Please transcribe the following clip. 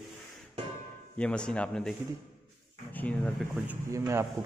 ये मशीन आपने देखी थी, मशीन इधर पे खुल चुकी है। मैं आपको।